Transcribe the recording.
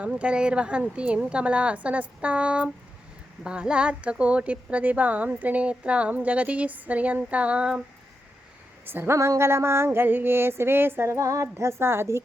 కరైర్వహంతీం కమలాసనస్తాం బాలార్కకోటిప్రతిభాం త్రినేత్రాం జగదీశ్వర్యంతాం. సర్వమంగళమాంగళ్యే శివే సర్వార్థసాధికే.